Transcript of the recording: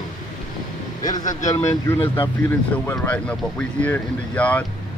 Ladies and gentlemen, Junior's not feeling so well right now, but we're here in the yard.